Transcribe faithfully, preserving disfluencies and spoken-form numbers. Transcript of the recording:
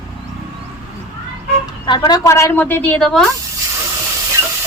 তারপরে কড়াইয়ের মধ্যে দিয়ে দেবো।